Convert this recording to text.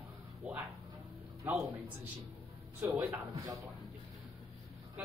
我矮，然后我没自信，所以我会打得比较短一点。那